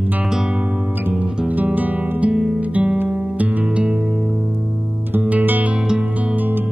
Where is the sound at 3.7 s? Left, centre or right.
Right.